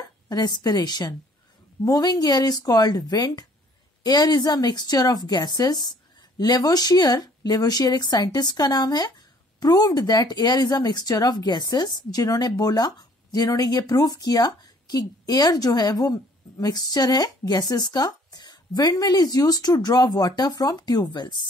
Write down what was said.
Respiration. Moving air is called wind. Air is a mixture of gases. Lavoisier एक scientist का नाम है, proved that air is a mixture of gases. जिन्होंने ये prove किया कि एयर जो है वो मिक्सचर है गैसेस का। Windmill is used to draw water from tubewells.